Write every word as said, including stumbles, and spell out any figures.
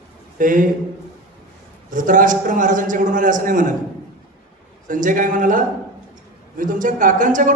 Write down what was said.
ते धृतराष्ट्र महाराजांच्याकडून आले असं नाही म्हणाले. संजय काय म्हणाला? मी तुमच्या काकांच्याकडून.